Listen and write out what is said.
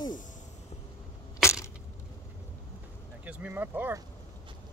That gives me my par.